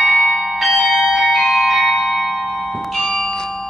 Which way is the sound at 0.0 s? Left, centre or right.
Centre.